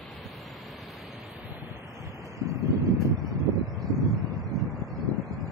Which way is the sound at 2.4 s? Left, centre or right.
Right.